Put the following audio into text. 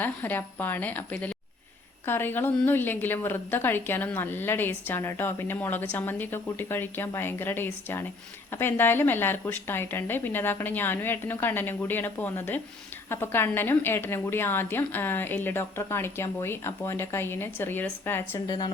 ഒരപ്പാണ്. അപ്പോൾ ഇതിൽ കറികളൊന്നും ഇല്ലെങ്കിലും വെറുതെ കഴിക്കാനും നല്ല ടേസ്റ്റാണ് കേട്ടോ. പിന്നെ മുളക് ചമ്മന്തിയൊക്കെ കൂട്ടി കഴിക്കാൻ ഭയങ്കര ടേസ്റ്റാണ്. അപ്പോൾ എന്തായാലും എല്ലാവർക്കും ഇഷ്ടമായിട്ടുണ്ട്. പിന്നെ അതാക്കണ ഞാനും ഏട്ടനും കണ്ണനും കൂടിയാണ് പോകുന്നത്. അപ്പോൾ കണ്ണനും ഏട്ടനും കൂടി ആദ്യം എല്ല് ഡോക്ടറെ കാണിക്കാൻ പോയി. അപ്പോൾ എന്റെ കയ്യിന് ചെറിയൊരു സ്ക്രാച്ച് ഉണ്ട് എന്നാണ്.